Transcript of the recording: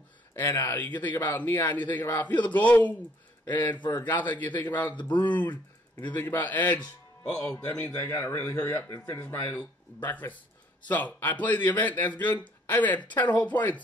And you can think about Neon, you think about Feel the Glow. And for Gothic, you think about The Brood. And you think about Edge. Uh-oh, that means I gotta really hurry up and finish my breakfast. So, I played the event. That's good. I have 10 whole points.